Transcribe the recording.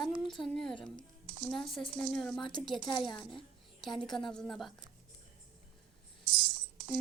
Ben onu tanıyorum. Buna sesleniyorum, artık yeter yani. Kendi kanalına bak.